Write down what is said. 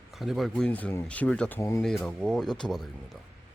카니발 9인승 11자 통합레일하고 요트 바닥입니다.